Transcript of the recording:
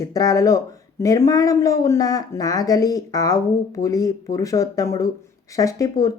చిత్రాలలో నిర్మాణంలో ఉన్న నాగలి, ఆవు, పులి, పురుషోత్తముడు, షష్ఠి.